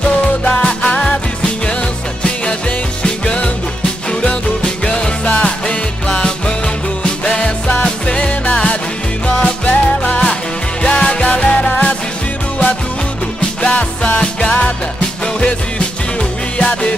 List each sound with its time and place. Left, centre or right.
0.7 s music: left
3.0 s music: left
5.2 s music: left
9.4 s music: left
10.8 s music: left
13.6 s music: left